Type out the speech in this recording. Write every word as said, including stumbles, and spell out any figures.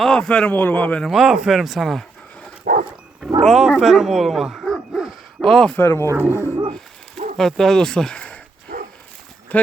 Aferin oğluma benim. Aferin sana. Aferin oğluma. Aferin oğluma. Evet değerli dostlar.